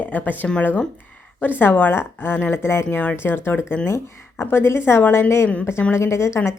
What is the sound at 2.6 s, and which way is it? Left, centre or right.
A woman's voice, left.